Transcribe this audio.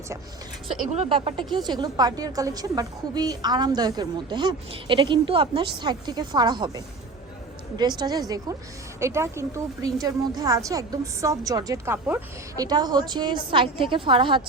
So এগুলোর ব্যাপারটা কি হচ্ছে, এগুলো পার্টির কালেকশন, বাট খুবই আরামদায়কের মধ্যে। হ্যাঁ, এটা কিন্তু আপনার সাইড থেকে ফাড়া হবে। ড্রেসটা জাস্ট দেখুন, এটা কিন্তু প্রিন্টের মধ্যে আছে, একদম সফট জর্জেট কাপড়। এটা হচ্ছে সাইড থেকে ফাড়া।